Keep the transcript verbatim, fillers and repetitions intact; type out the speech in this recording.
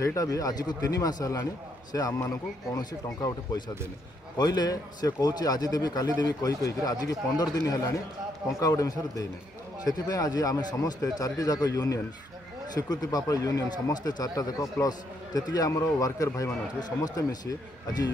ସେଇଟା ବି ଆଜିକୁ ତିନି ମାସ ହେଲାଣି ସେ ଆମମାନଙ୍କୁ କୌଣସି ଟଙ୍କା ଗୋଟେ ପଇସା ଦେଇନି। କହିଲେ ସେ କହୁଛି ଆଜି ଦେବି କାଲି ଦେବି କହି କହିକିରି ଆଜିକି ପନ୍ଦର ଦିନ ହେଲାଣି ଟଙ୍କା ଗୋଟେ ମିଶାରେ ଦେଇନି। ସେଥିପାଇଁ ଆଜି ଆମେ ସମସ୍ତେ ଚାରିଟି ଯାକ ୟୁନିୟନ, ସ୍ୱୀକୃତିପ୍ରାପ୍ତ ୟୁନିୟନ ସମସ୍ତେ ଚାରିଟା ଯାକ ପ୍ଲସ୍ ଯେତିକି ଆମର ୱାର୍କର ଭାଇମାନେ ଅଛନ୍ତି ସମସ୍ତେ ମିଶି ଆଜି।